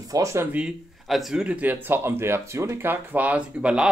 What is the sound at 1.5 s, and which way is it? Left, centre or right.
Speech, right.